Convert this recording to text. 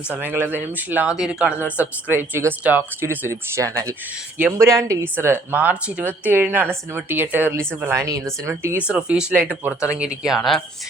സമയങ്ങളെ നിമിഷം ആദ്യം കാണുന്നവർ സബ്സ്ക്രൈബ് ചെയ്യുക. Stock studios YouTube channel. Empuraan teaser March 27-നാണ് cinema theatre release plan ചെയ്യുന്നത്. സിനിമ ടീസർ ഒഫീഷ്യലായിട്ട് പുറത്തിറങ്ങിയിരിക്കുകയാണ്.